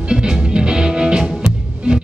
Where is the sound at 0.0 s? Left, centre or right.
Centre.